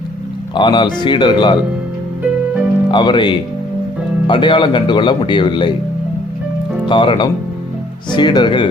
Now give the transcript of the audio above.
ஆனால் சீடர்களால் அவரை அடையாளம் கண்டுகொள்ள முடியவில்லை. காரணம், சீடர்கள்